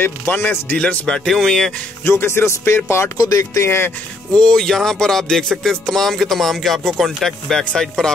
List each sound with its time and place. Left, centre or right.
0.0 s speech: left
1.0 s music: centre
2.0 s speech: left
4.3 s music: centre